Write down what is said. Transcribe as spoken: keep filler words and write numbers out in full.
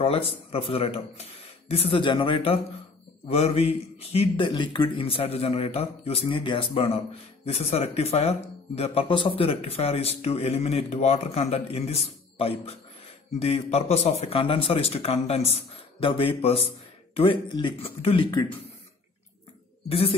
Rolex refrigerator. This is a generator where we heat the liquid inside the generator using a gas burner. This is a rectifier. The purpose of the rectifier is to eliminate the water content in this pipe. The purpose of a condenser is to condense the vapors to a liquid, to liquid. This is